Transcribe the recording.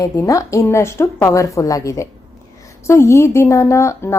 ದಿನ ಇನ್ನಷ್ಟು ಪವರ್ಫುಲ್ ಆಗಿದೆ. ಸೊ ಈ ದಿನಾನ.